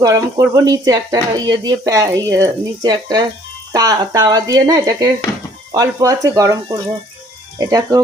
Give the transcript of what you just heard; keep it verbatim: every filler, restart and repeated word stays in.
গরম করব। নিচে একটা ইয়ে দিয়ে, ইয়ে নিচে একটা তাওয়া দিয়ে না এটাকে অল্প আছে গরম করব। এটাকেও।